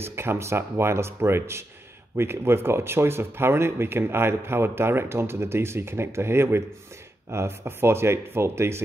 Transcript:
Camsat wireless bridge. We've got a choice of powering it. We can either power direct onto the DC connector here with a 48 volt DC